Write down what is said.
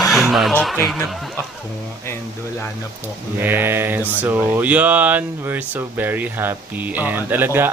Yung magic Okay na po ako and wala na po ako Yes. So, yun. We're so very happy. And